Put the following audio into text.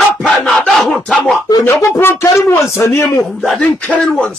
Pɛ nnaadaa ho ntam a. Onyankopɔn nkari no wɔ nsania mu. Awurade nkari no wɔ.